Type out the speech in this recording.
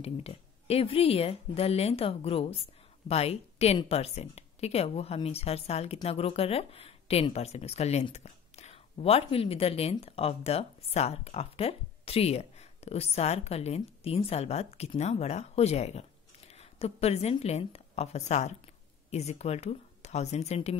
Every year the length of grows by 10%। ठीक है, वो हमेशा हर साल कितना ग्रो कर रहा है, 10% उसका लेंथ का। What will be the length of the shark after 3 year? तो उस शार्क का लेंथ 3 साल बाद कितना बड़ा हो जाएगा। तो present length of a shark is equal to 1000 centimetre.